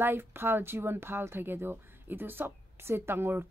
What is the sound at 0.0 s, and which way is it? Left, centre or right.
Speech, right.